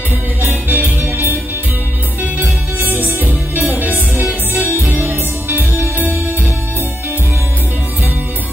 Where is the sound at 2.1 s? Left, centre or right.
Right.